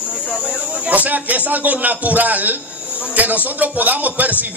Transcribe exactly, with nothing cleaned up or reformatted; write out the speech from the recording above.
O sea que es algo natural que nosotros podamos percibir.